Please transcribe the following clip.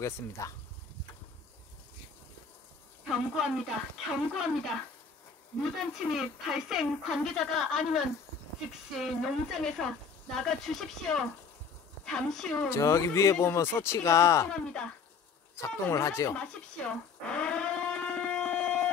보겠습니다. 경고합니다. 경고합니다. 무단침입 발생 관계자가 아니면 즉시 농장에서 나가 주십시오. 잠시 후 저기 위에 보면 서치가 작동을 하죠. 마십시오.